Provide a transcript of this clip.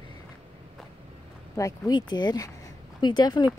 Like we did. We definitely